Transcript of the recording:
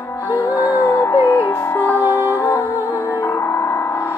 I'll be fine.